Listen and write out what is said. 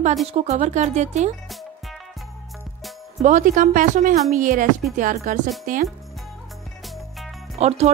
बाद इसको कवर कर देते हैं। बहुत ही कम पैसों में हम ये रेसिपी तैयार कर सकते हैं और थोड़े।